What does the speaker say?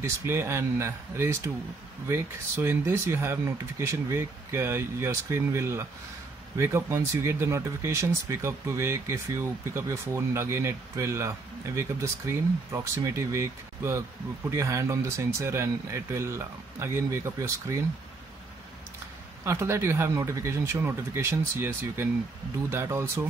Display and raise to wake. So in this you have notification wake. Your screen will wake up once you get the notifications. Pick up to wake. If you pick up your phone again, it will wake up the screen. Proximity wake, put your hand on the sensor and it will again wake up your screen. After that you have notification, show notifications. Yes, you can do that also.